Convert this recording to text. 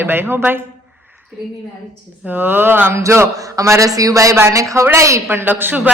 By હો ભાઈ. Creamy વાળી છે. હો, આમ જો, અમારા શિવબાઈ બાને ખવડાવી પણ લક્ષુભાઈ.